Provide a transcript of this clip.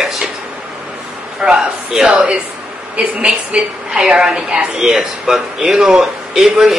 Acid. Right. Yeah. So it's mixed with hyaluronic acid. Yes, but even.